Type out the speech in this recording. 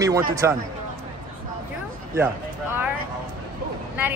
Me 1 through 10. You Yeah. are 99.